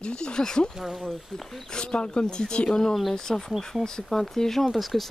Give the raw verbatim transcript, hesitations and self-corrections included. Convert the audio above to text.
De toute façon, Alors, euh, ce truc, je parle comme Titi. Oh non, mais ça, franchement, c'est pas intelligent parce que ça.